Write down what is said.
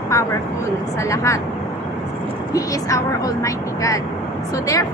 Powerful sa lahat. He is our Almighty God. So therefore,